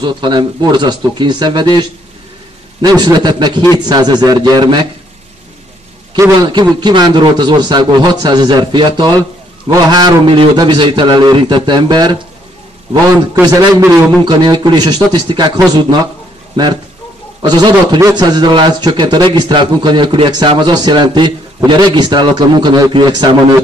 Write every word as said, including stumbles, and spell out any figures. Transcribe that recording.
Hanem borzasztó kínszenvedést. Nem született meg hétszázezer gyermek, kivándorolt az országból hatszázezer fiatal, van három millió devizahitellel érintett ember, van közel egy millió munkanélküli, és a statisztikák hazudnak, mert az az adat, hogy ötszázezer alá csökkent a regisztrált munkanélküliek száma, az azt jelenti, hogy a regisztrálatlan munkanélküliek száma nőtt.